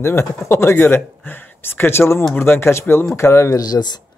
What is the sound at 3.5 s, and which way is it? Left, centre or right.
Speech, left.